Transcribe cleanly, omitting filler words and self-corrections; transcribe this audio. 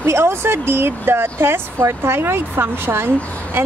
We also did the test for thyroid function and